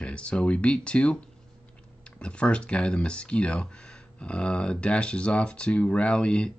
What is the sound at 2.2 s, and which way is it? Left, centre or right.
Speech, left.